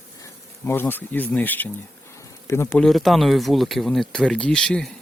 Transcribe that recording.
Можна сказати, і знищені. Пінополіуретанові вулики, вони твердіші.